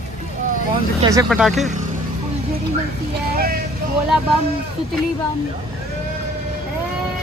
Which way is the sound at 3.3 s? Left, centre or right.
Right.